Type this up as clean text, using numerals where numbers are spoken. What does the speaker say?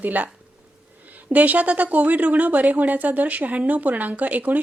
दिला. देशात आता कोविड रुग्ण बरे होण्याचा दर 96.19.